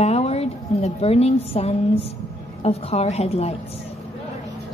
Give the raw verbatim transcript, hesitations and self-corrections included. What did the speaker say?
Devoured in the burning suns of car headlights.